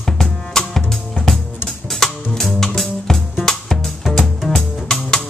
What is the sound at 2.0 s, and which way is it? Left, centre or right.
Music, centre.